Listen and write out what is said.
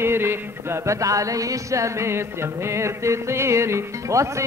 غابت علي الشمس يا مهير تطيري.